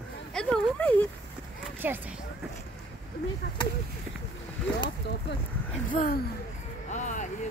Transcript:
Eu derrubei. Já sei. Ja, top. Vamos. Ah,